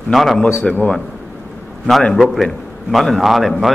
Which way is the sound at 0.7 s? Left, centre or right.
Centre.